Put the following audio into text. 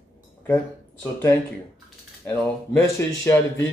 Okay, so thank you. And make sure you share the video.